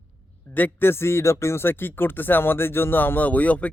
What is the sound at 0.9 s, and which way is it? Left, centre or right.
Speech, left.